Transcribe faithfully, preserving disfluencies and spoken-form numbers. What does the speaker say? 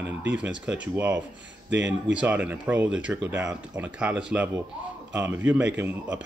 and the defense cuts you off, then we saw it in the pros that trickle down on a college level. Um, if you're making a